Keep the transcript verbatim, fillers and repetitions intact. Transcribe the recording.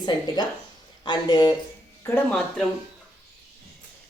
రీసెంట్గా. అండ్ ఇక్కడ మాత్రం.